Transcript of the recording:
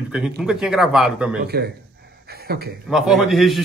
Que a gente nunca tinha gravado também. Ok. Uma forma de registrar.